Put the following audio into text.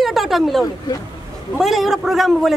टट मिलाउने। मैले एउटा प्रोग्राममा बोलेको।